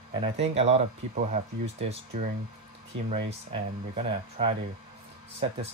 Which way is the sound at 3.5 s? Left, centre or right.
Centre.